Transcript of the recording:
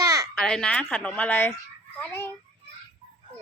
อะไรนะ ขนมอะไร อะไร